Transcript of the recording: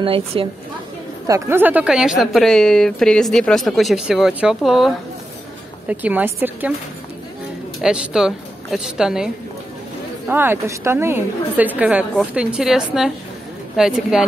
Найти. Так, ну зато, конечно, привезли просто кучу всего теплого. Такие мастерки. Это что? Это штаны. А, это штаны. Смотрите, какая кофта интересная. Давайте глянем.